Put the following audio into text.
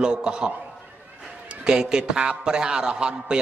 លោកកុហកគេថាព្រះអរហន្តពី